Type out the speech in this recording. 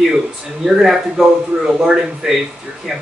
Use. And you're going to have to go through a learning phase with your